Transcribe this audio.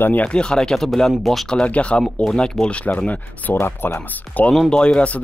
Madaniyatli harakati bilan boshqalarga ham o'rnak bo'lishlarini so'rab qolamiz. Qonun doirasida.